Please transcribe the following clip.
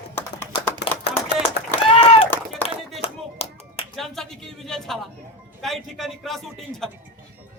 आमचे चैतन्य देशमुख यांचा देखील विजय झाला. काही ठिकाणी क्रॉस वोटिंग झाली.